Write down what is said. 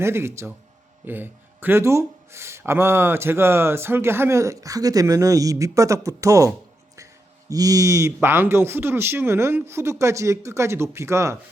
해야 되겠죠. 예. 그래도 아마 제가 설계하면 하게 되면은 이 밑바닥부터 이 망원경 후드를 씌우면은 후드까지의 끝까지 높이가